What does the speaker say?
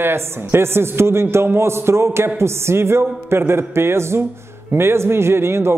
Esse estudo então mostrou que é possível perder peso mesmo ingerindo